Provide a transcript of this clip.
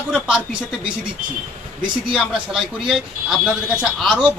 করে পার পিসেতে বেশি দিচ্ছি, বেশি দিয়ে আমরা সেলাই করিয়ে আপনাদের কাছে আরও।